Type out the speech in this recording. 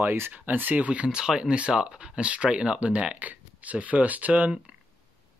And see if we can tighten this up and straighten up the neck. So first turn.